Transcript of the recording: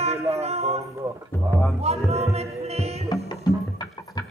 One moment, please.